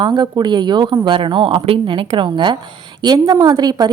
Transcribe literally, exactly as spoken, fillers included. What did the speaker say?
வாங்கக்கூடிய யோகம் வரணும் அப்படின்னு நினைக்கிறவங்க எந்த மாதிரி பரி.